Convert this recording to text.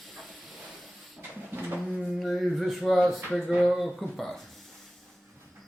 No i wyszła z tego kupa.